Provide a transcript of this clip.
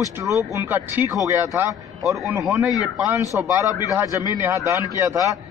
कुष्ठ रोग उनका ठीक हो गया था और उन्होंने ये 512 बीघा जमीन यहाँ दान किया था।